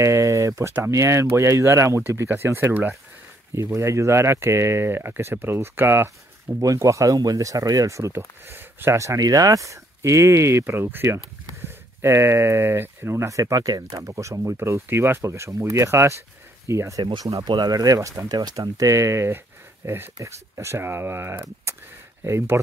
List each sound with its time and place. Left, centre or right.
0.0 s speech: right
3.5 s speech: right
6.6 s speech: right
8.1 s speech: right
8.9 s speech: right
9.2 s speech: right
17.0 s speech: right
18.4 s speech: right